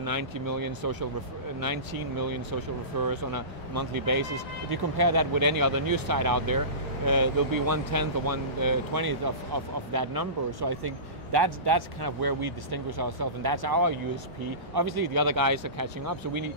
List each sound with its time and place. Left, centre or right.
0.0 s speech: right